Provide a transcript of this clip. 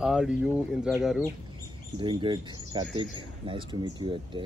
Are you, Indra Garu? Doing good, Karthik. Nice to meet you at